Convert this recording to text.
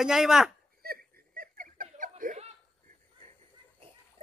ใหญ่มา